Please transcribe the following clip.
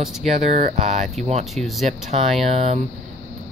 Together. If you want to zip tie them,